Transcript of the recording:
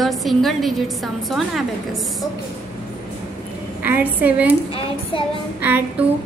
Your single digit sums on abacus. Okay. Add 7. Add 7. Add 2.